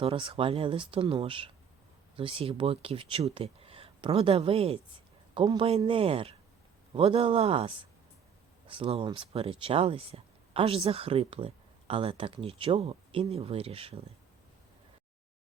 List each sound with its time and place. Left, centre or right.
0.0 s speech: right